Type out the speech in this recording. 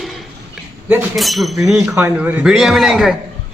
দেখ, একটু বিড়ি খাই। বিড়ি আমি নাই খাই।